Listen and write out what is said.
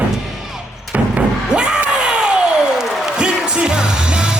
와우! 김지현.